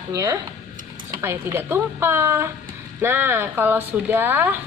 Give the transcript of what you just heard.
Supaya tidak tumpah. Nah, kalau sudah,